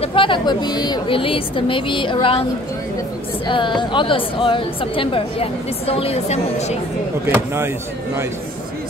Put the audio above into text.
The product will be released maybe around August or September. Yeah, this is only the sample machine. Okay, nice, nice.